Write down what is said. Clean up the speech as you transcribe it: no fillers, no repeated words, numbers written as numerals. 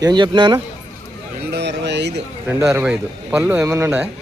ఏం చెప్పినాను? 265. 265. పళ్ళు ఏమన్నా ఉన్నాయా?